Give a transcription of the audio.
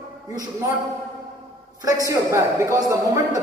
You should not flex your back, because the moment the